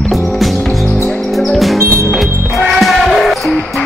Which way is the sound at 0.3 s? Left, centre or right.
Centre.